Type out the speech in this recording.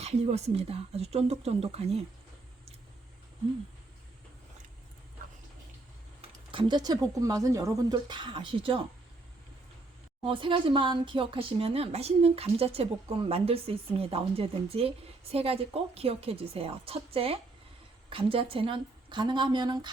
잘 익었습니다. 아주 쫀득쫀득하니. 감자채 볶음 맛은 여러분들 다 아시죠? 세 가지만 기억하시면 맛있는 감자채 볶음 만들 수 있습니다. 언제든지 세 가지 꼭 기억해 주세요. 첫째, 감자채는 가능하면